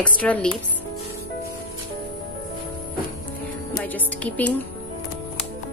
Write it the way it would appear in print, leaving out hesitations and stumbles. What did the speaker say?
Extra leaves by just keeping.